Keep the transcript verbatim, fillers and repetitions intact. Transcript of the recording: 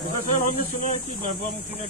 Sir, हमने सुना है कि महबूबा मुफ्ती ने।